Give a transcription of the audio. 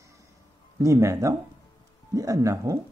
لماذا؟ لأنه.